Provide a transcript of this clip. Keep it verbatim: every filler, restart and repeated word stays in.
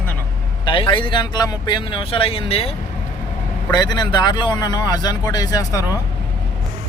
Time ఐదు గంటల ముప్పై ఎనిమిది నిమిషాలు అయ్యింది. ఇప్పుడైతే నేను దారిలో ఉన్నాను. అజాన్ కూడా వేసేస్తారు.